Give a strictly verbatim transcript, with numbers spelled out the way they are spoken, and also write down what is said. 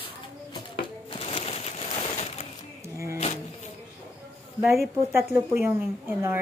Ayan. Bali po, tatlo po yung in-order.